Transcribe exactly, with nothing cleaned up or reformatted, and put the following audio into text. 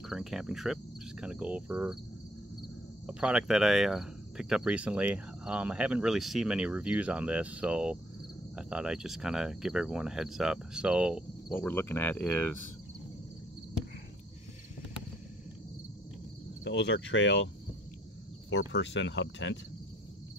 Current camping trip. Just kind of go over a product that I uh, picked up recently. Um, I haven't really seen many reviews on this, so I thought I'd just kind of give everyone a heads up. So what we're looking at is the Ozark Trail four-person hub tent.